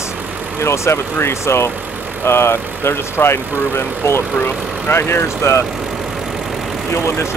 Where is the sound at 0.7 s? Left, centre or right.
Left.